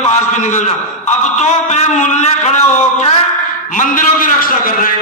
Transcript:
पास भी निकल जा। अब तो बेमुल्ले खड़े होकर मंदिरों की रक्षा कर रहे हैं।